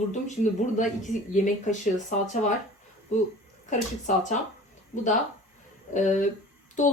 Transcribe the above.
Şimdi burada 2 yemek kaşığı salça var. Bu karışık salça. Bu da